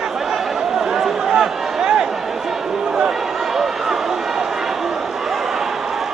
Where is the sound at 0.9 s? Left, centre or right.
Centre.